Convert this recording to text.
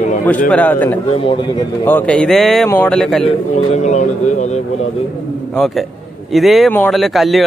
പുഷ്പരാഗത്തിന്റെ. ഇതേ മോഡൽ കല്ല്. ഓക്കെ, ഇതേ മോഡൽ കല്ല്. മോതിരങ്ങളാണിത്. അതേപോലെ അത്. ഓക്കെ, ഇതേ മോഡൽ കല്ലുകൾ.